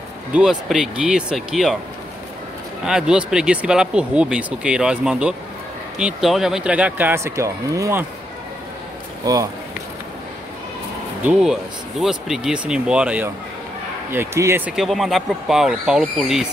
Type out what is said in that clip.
Duas preguiças aqui, ó. Ah, duas preguiças que vai lá pro Rubens, que o Queiroz mandou. Então já vou entregar a caixa aqui, ó. Uma, ó. Duas preguiças indo embora aí, ó. E aqui, esse aqui eu vou mandar pro Paulo, Paulo Polícia.